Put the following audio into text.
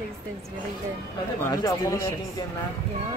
Looks really good. Looks delicious. Yeah.